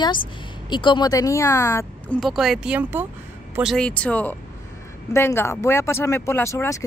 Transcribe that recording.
Y como tenía un poco de tiempo, pues he dicho, venga, voy a pasarme por las obras que